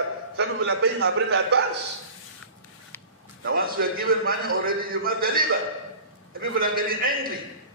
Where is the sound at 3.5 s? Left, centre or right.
Right.